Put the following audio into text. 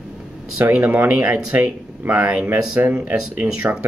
So in the morning, I take my medicine as instructed.